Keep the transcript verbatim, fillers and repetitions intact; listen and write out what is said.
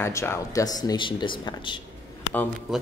Agile Destination Dispatch. Um, let's